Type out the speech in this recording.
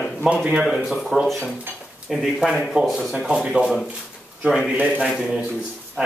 Mounting evidence of corruption in the planning process in County Dublin during the late 1980s.